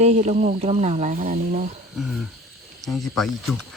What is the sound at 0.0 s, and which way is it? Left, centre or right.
Speech, right.